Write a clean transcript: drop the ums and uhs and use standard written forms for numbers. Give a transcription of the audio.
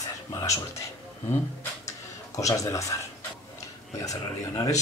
Mala suerte. Cosas del azar. Voy a cerrar Lionares.